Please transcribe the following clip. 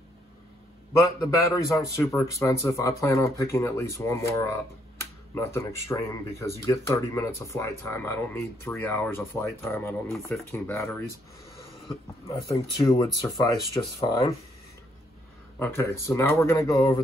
But the batteries aren't super expensive. I plan on picking at least one more up. Nothing extreme, because you get 30 minutes of flight time. I don't need 3 hours of flight time. I don't need 15 batteries. I think two would suffice just fine. Okay, so now we're going to go over